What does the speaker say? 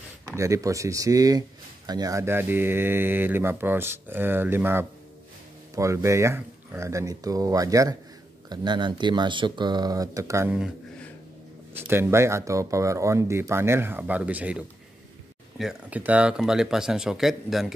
Jadi posisi hanya ada di 5 volt B ya, dan itu wajar karena nanti masuk ke tekan standby atau power on di panel baru bisa hidup. Ya, kita kembali pasang soket dan.